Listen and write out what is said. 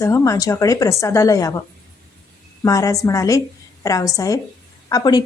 माझ्याकडे प्रसादाला यावं. महाराज म्हणाले, रावसाहेब, आपण.